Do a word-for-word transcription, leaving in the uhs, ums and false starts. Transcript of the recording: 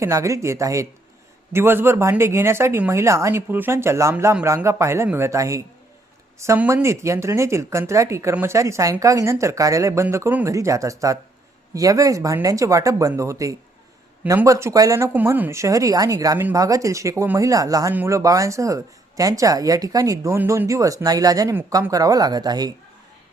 नागरिक येत आहेत. दिवसभर भांडे घेण्यासाठी महिला आणि पुरुषांच्या लांब लांब रांगा पाहायला मिळत आहे. संबंधित यंत्रणेतील कंत्राटी कर्मचारी सायंकाळी नंतर कार्यालय बंद करून घरी जात असतात. यावेळेस भांड्यांचे वाटप बंद होते. नंबर चुकायला नको म्हणून शहरी आणि ग्रामीण भागातील शेकडो महिला लहान मुलं बाळांसह त्यांच्या या ठिकाणी दोन दोन दिवस नाईलाजाने मुक्काम करावा लागत आहे.